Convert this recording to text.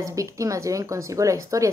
Las víctimas lleven consigo la historia.